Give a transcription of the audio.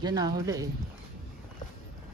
Diyan nahuli eh.